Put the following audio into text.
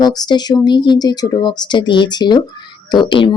বক্সটার সঙ্গেই কিন্তু এই ছোট বক্সটা দিয়েছিল। তো এর।